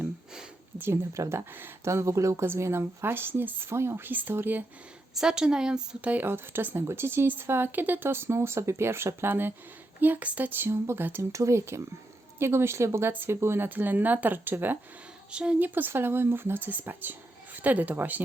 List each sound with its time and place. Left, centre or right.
0.8 s speech: right
5.1 s a woman's voice: centre
6.1 s speech: right
11.2 s speech: right
13.7 s speech: right
15.3 s a woman's voice: centre
15.6 s speech: right